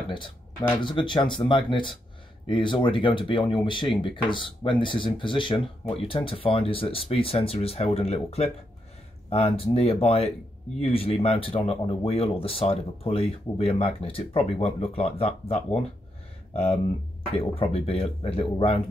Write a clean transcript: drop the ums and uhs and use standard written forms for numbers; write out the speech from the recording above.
Magnet. Now there's a good chance the magnet is already going to be on your machine, because when this is in position, what you tend to find is that speed sensor is held in a little clip, and nearby it, usually mounted on a wheel or the side of a pulley, will be a magnet. It probably won't look like that one. It will probably be a little round.